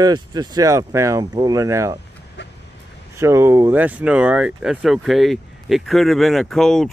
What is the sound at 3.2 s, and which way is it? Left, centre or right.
Speech, centre.